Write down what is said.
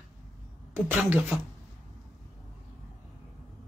Pour prendre l'enfant.